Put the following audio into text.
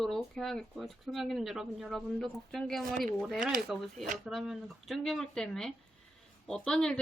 해야겠고요. 즉석이야기는 여러분도 걱정괴물이 모래를 읽어보세요. 그러면은 걱정괴물 때문에 어떤 일들이